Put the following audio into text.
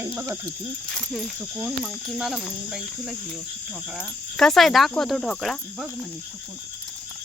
बघत होती सुकून, मग ती मला म्हणे, बाई तुला घेऊ ठोकळा. कसा आहे दाखवा तो ढोकळा. बघ म्हणे सुकून.